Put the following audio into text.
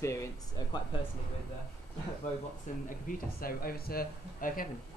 Experience quite personally with robots and computers. So over to Kevin.